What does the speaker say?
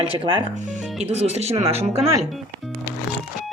Пальчик вверх і до зустрічі на нашому каналі.